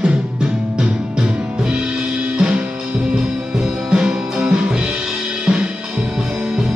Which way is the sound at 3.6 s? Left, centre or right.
Centre.